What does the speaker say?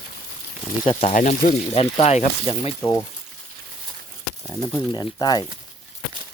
อันนี้ก็สายน้ำผึ้งแดนใต้ครับ ยังไม่โต สายน้ำผึ้งแดนใต้